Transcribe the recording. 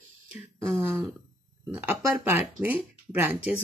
Upper part में branches.